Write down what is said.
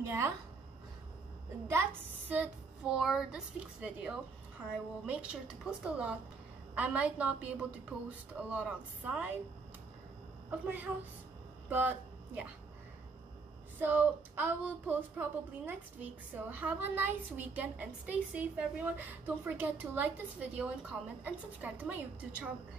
Yeah, that's it for this week's video. I will make sure to post a lot. I might not be able to post a lot outside of my house, but yeah. So I will post probably next week. So have a nice weekend and stay safe, everyone. Don't forget to like this video and comment and subscribe to my YouTube channel.